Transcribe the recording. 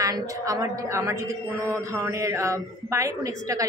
And আমার যদি কোনো ধরনের বাইরে কোনো এক্সট্রা।